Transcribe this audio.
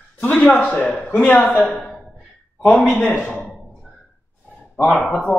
続きまして、組み合わせ。コンビネーション。わからん。発音。